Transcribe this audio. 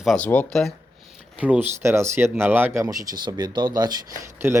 2 zł, plus teraz jedna laga, możecie sobie dodać. Tyle.